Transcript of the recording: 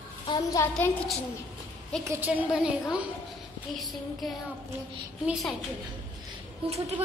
हम जाते हैं किचन में। ये किचन बनेगा, ये सिंक है यहाँ पे, मेरी साइकिल है छोटी।